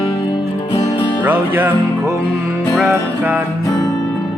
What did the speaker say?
เรายังคงรักกัน